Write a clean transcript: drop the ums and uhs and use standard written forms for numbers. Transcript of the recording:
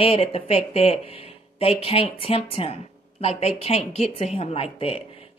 At the fact that they can't tempt him. Like, they can't get to him like that.